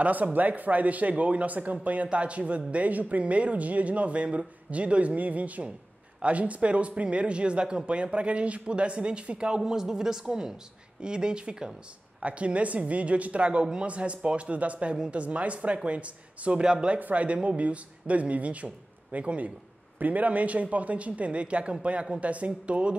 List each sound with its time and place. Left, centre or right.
0.0 s speech: right
9.6 s a woman's voice: centre
17.0 s speech: right